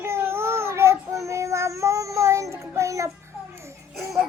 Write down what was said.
రేపు మేము అమ్మమ్మ ఇంటికి పోయినప్పుడు.